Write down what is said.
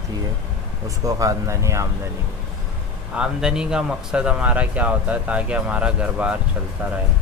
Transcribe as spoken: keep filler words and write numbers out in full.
है उसको ख़ानदानी आमदनी। आमदनी का मकसद हमारा क्या होता है, ताकि हमारा घर बार चलता रहे।